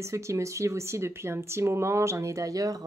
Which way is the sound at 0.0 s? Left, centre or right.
Right.